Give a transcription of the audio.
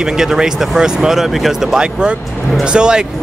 Even get to race the first moto because the bike broke. So like,